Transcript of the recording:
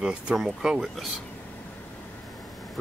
The thermal co-witness.